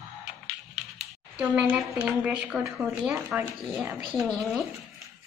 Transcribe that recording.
तो मैंने paint brush को धो लिया और ये अभी मैंने।